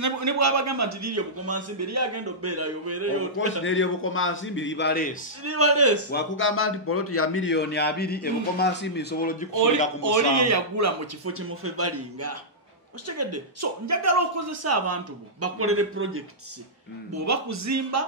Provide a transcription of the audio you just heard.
Ne bwabagamba nti liri eBukomansimbi, eri agenda obeerayo, obeereyo. Of course, n'eryebukomansimbi libaleesi. Libaleesi. Wakugamba nti poloti ya miliyoni 20 eBukomansimbi nsobola ogikufunira ku Oli ye 7. Yagula mu kifo kimufevalinga, okitegedde? So njagala okozesa abantu bo bakolere projects, bw'oba kuzimba.